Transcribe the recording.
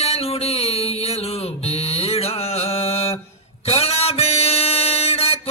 ನುಡಿಯಲು ಬೇಡ, ಕಳಬೇಡ.